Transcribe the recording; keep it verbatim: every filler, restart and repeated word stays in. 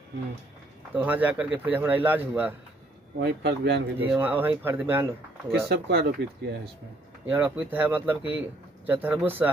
तो वहाँ जा कर के फिर हमारा इलाज हुआ। वहीं फर्द बयान भी जी, वहाँ वहीं फर्द बयान हुआ। किस सबको आरोपित किया है इसमें? ये आरोपित है मतलब कि चतुर्भुज।